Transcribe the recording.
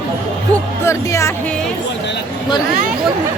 खूप गर्दी आहे. गर्दी.